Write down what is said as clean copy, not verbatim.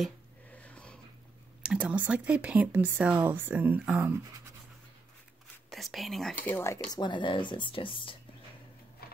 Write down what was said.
It's almost like they paint themselves, and this painting, I feel like, is one of those. It's just